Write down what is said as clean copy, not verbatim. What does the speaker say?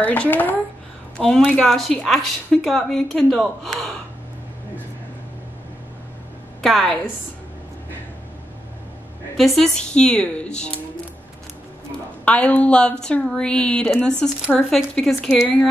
Charger? Oh my gosh, he actually got me a Kindle. Guys, this is huge. I love to read, and this is perfect because carrying around